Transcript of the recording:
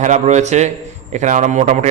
মেহরাব রয়েছে। এখানে আমরা মোটামুটি।